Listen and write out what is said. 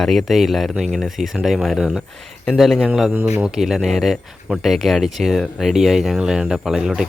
അറിയത്തേ ഇല്ലായിരുന്നു ഇങ്ങനെ season time ആയിരുന്നെന്ന്. എന്തായാലും ഞങ്ങളതൊന്നും നോക്കിയില്ല. നേരെ മുട്ടയൊക്കെ അടിച്ച് റെഡിയായി ഞങ്ങൾ വേണ്ട പള്ളിയിലോട്ട്.